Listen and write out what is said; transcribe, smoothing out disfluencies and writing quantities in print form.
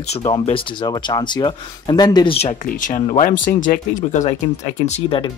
So Dom Bess deserve a chance here. And then there is Jack Leach. And why I'm saying Jack Leach, because I can see that if